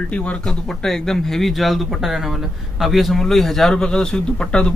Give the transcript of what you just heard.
Multi work का दुपट्टा, एकदम heavy जाल दुपट्टा रहने वाला है। अब ये समझ लो ये 1000 रुपए का तो सिर्फ दुपट्टा।